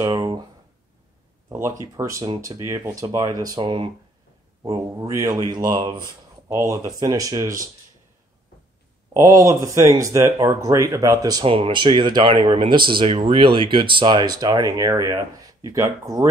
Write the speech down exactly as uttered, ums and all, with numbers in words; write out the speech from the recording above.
So the lucky person to be able to buy this home will really love all of the finishes, all of the things that are great about this home. I'm gonna show you the dining room, and this is a really good sized dining area. You've got great